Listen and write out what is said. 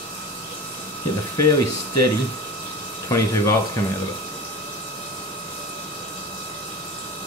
Getting a fairly steady 22 volts coming out of it.